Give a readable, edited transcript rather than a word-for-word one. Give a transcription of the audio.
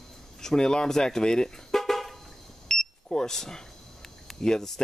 Which when the alarm is activated, of course, you have the